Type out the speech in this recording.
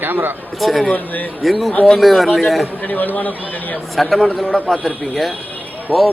சரி, எங்கும் கோவமே வரலையே. கூட்டணி வலுவான கூட்டணி. சட்டமன்றத்தில் கூட பார்த்துருப்பீங்க. கோவம்.